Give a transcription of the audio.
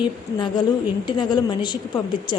ఇంటి నగలు మనిషికి పంపించాలి.